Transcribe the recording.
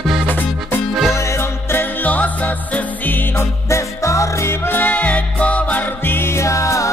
Fueron tres los asesinos de esta horrible cobardía.